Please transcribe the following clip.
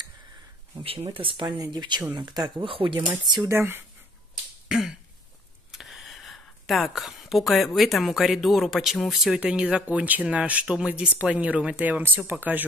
В общем, это спальня девчонок. Так, выходим отсюда. Так, по этому коридору, почему все это не закончено, что мы здесь планируем, это я вам все покажу.